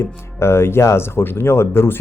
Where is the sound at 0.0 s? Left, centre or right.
Left.